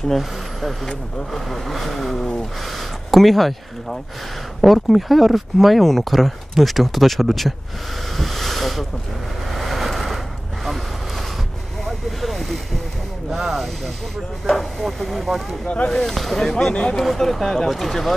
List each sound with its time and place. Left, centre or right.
0.1 s speech: centre
8.2 s a sound: centre
9.5 s vehicle: centre
11.8 s vehicle: centre
13.3 s speech: centre
15.6 s speech: left
15.9 s speech: centre